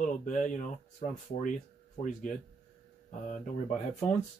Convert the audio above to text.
Little bit, you know, it's around 40. 40 is good. Don't worry about headphones.